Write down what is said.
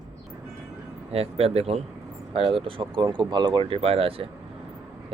এক পেয়ার দেখুন, পায়রা দুটো শখ করুন, খুব ভালো কোয়ালিটির পায়রা আছে।